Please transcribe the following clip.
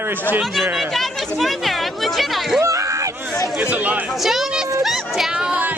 Irish ginger. Oh, no, my dad was born there. I'm legit Irish. What? It's a lie. Jonas, calm down.